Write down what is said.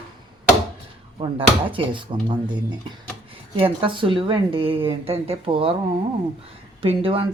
ఉండల్లా చేసుకుందాం దీన్ని. ఎంత సులువండి. ఏంటంటే పూర్వం పిండి వంట.